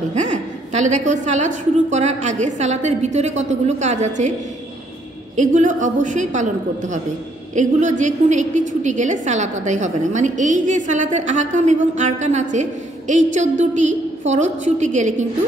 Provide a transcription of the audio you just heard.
হ্যাঁ, তাহলে দেখো সালাত শুরু করার আগে সালাতের ভিতরে কতগুলো কাজ আছে, এগুলো অবশ্যই পালন করতে হবে। এগুলো যে কোনো একটি ছুটি গেলে সালাত আদায় হবে না। মানে এই যে সালাতের আহকাম এবং আরকান আছে, এই 14টি ফরজ ছুটি গেলে কিন্তু